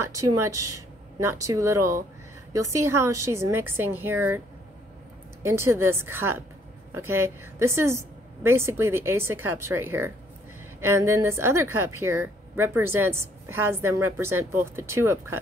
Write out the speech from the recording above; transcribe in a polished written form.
Not too much, not too little. You'll see how she's mixing here into this cup, okay? This is basically the Ace of Cups right here. And then this other cup here has them represent both the Two of Cups.